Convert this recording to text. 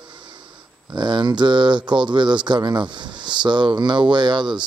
And cold weather's coming up, so no way others.